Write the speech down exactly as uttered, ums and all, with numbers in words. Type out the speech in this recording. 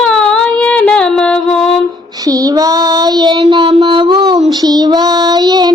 நம ஓம். சிவாய நம ஓம் சிவாய.